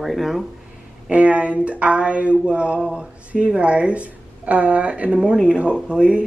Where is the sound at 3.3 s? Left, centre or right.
Right.